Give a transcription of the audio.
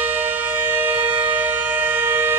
(no speech)